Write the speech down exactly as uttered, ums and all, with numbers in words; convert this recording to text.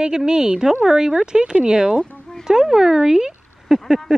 Taking me. Don't worry, we're taking you. Don't worry.